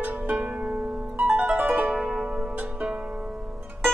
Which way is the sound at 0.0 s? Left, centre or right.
Right.